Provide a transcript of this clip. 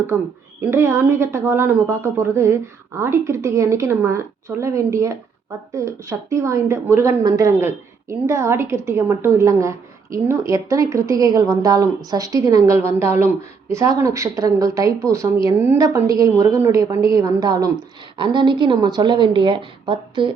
வணக்கம். இன்றைய ஆன்மீக தகவலாக நம்ம பார்க்க போகிறது ஆடி கிருத்திகை அன்னைக்கு நம்ம சொல்ல வேண்டிய 10 சக்தி வாய்ந்த முருகன் மந்திரங்கள். இந்த ஆடி கிருத்திகை மட்டும் இல்லைங்க, இன்னும் எத்தனை கிருத்திகைகள் வந்தாலும், சஷ்டி தினங்கள் வந்தாலும், விசாக நட்சத்திரங்கள், தைப்பூசம், எந்த பண்டிகை முருகனுடைய பண்டிகை வந்தாலும் அந்த அன்னைக்கு நம்ம சொல்ல வேண்டிய 10